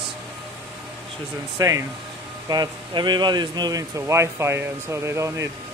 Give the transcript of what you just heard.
Which is insane. But everybody is moving to Wi-Fi, and so they don't need